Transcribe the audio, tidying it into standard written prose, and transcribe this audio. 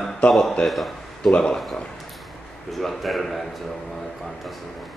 Tavoitteita tulevalle kaudelle? Pysyä terveenä, se on aikaan tässä.